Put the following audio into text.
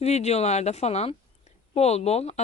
Videolarda falan bol bol.